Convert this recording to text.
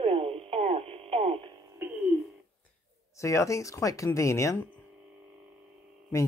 So yeah, I think it's quite convenient. I mean,